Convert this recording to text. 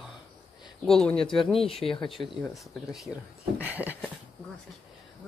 Голову не отверни еще, я хочу ее сфотографировать. Глазки.